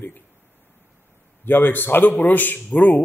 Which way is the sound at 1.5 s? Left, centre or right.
Left.